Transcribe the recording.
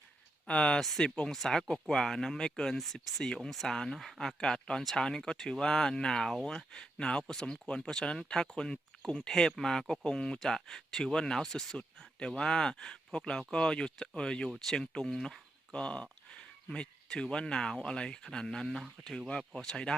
10 องศากว่าๆนะไม่เกิน 14 องศาเนาะอากาศตอนเช้านี้ก็ถือว่าหนาวนะหนาวพอสมควร เพราะฉะนั้นถ้าคนกรุงเทพมาก็คงจะถือว่าหนาวสุดๆนะแต่ว่าพวกเราก็อยู่เชียงตุงเนาะก็ ไม่ถือว่าหนาวอะไรขนาดนั้นเนาะก็ถือว่าพอใช้ได้